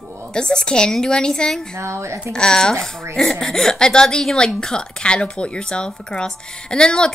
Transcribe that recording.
Does this cannon do anything? No, I think it's just a decoration. I thought that you can, like, catapult yourself across. And then, look,